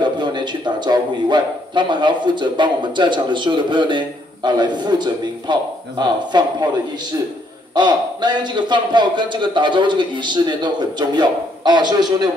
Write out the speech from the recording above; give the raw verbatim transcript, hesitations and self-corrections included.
朋友呢去打招呼以外，他们还要负责帮我们在场的所有的朋友呢啊来负责鸣炮啊放炮的仪式啊。那因为这个放炮跟这个打招呼这个仪式呢都很重要啊，所以说呢。